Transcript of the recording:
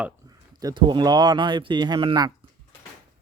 จะถ่วงล้อเนาะ FC ให้มันหนัก